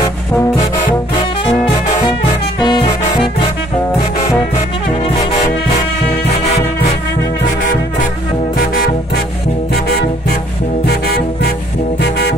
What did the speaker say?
(no speech)